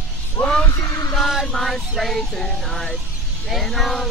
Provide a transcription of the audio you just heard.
Won't you ride my sleigh tonight? Then I'll